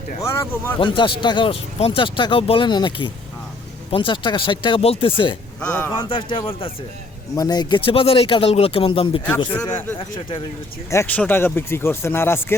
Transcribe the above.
50 টাকা, 50 টাকাও বলে না নাকি? 50 টাকা 60 টাকা বলতেছে। 50 টাকা বলতেছে। মানে গেছে বাজারে এই কাঁঠালগুলো কেমন দাম বিক্রি করছে? 100 টাকা বিক্রি করছে। 100 টাকা বিক্রি করছেন। আর আজকে?